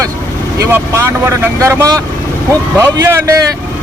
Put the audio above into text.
એવા પાનવડ નગરમાં ખૂબ ભવ્ય અને